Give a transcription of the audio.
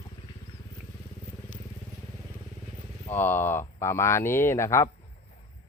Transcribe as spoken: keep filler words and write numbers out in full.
ก็ประมาณนี้นะครับ